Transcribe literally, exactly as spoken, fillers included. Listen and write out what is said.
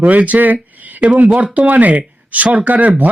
রয়েছে এবং বর্তমানে সরকারের।